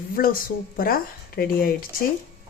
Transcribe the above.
இவ்வளோ சூப்பராக ரெடி ஆயிடுச்சு.